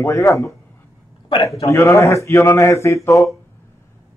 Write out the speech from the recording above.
Llegando. Yo no necesito.